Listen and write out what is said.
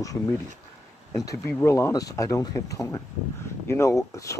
Social media. And to be real honest, I don't have time. You know,